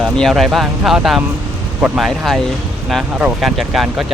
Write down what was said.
มีอะไรบ้าง ถ้าเอาตามกฎหมายไทยนะระบบการจัดการก็จะ